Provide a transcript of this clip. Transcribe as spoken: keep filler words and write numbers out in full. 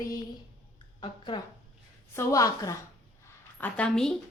अकरा, सव्वा अकरा. आता मी.